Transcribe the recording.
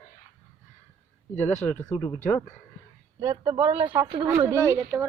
এটা লেসা একটু ছোট বুঝছ। দেখতে বড় হলে শাস্তি দেবো।